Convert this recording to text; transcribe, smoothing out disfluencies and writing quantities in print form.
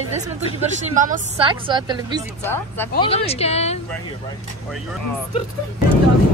Zdaj smo tukaj prišli, imamo vsak svojo televizico za filmčke. Right here, right? Or your.